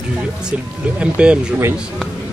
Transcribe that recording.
C'est le MPM, je pense.